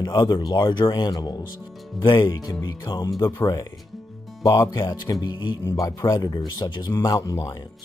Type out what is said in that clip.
And other larger animals, they can become the prey. Bobcats can be eaten by predators such as mountain lions.